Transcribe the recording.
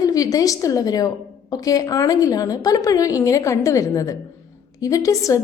വിദേശത്തുള്ളവരോ ഒക്കെ ആണെങ്കിലാണ് പലപ്പോഴും ഇങ്ങനെ കണ്ടുവരുന്നത്. ഇവരുടെ